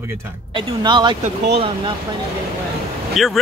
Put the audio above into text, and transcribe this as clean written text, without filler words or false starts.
A good time. I do not like the cold. I'm not planning on getting wet. You're